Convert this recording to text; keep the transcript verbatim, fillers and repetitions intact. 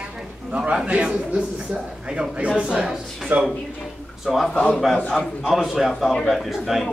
Not right now. This is, this is sad. Hang on, hang on. So, so I thought about, I honestly, I thought about this name.